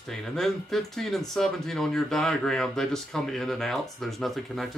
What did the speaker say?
And then 15 and 17 on your diagram, they just come in and out, so there's nothing connected.